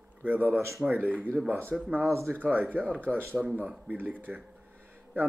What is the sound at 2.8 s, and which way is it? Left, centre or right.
Speech, centre.